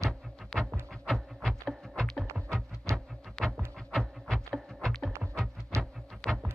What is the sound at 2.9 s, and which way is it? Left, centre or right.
Music, right.